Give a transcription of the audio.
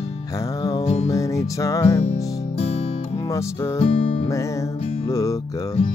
How many times must a man look up?